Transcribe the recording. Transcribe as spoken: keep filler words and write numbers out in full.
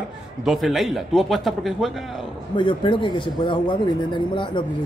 doce en la isla. ¿Tú apuestas porque juega? O...? Bueno, yo espero que, que se pueda jugar, que vienen de ánimo la, los